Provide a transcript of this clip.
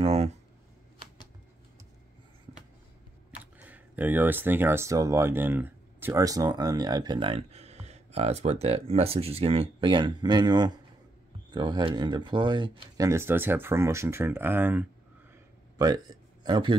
There you go. I was thinking I was still logged in to Arsenal on the iPad 9. That's what that message is giving me. But again, manual. Go ahead and deploy. Again, this does have ProMotion turned on, but I know people